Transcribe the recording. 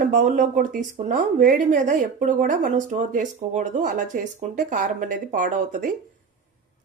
బౌల్లో కూడా తీసుకున్నాం. వేడి మీద ఎప్పుడు కూడా మనం స్టోర్ చేసుకోకూడదు. అలా చేసుకుంటే కారం అనేది పాడవుతుంది.